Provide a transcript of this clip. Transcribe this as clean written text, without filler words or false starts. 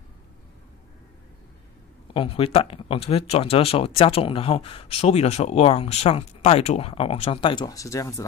往回带，往这边转折的时候加重，然后收笔的时候往上带住啊，往上带住，是这样子的。